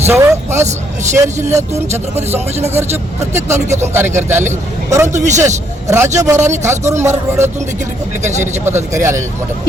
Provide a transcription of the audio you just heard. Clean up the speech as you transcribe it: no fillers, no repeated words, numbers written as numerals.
जवळपास शहर जिल्ह्यातून, छत्रपती संभाजीनगरच्या प्रत्येक तालुक्यातून कार्यकर्ते आले, परंतु विशेष राज्यभर आणि खास करून मराठवाड्यातून देखील रिपब्लिकन सेनेचे पदाधिकारी आलेले आहेत मोठ्या.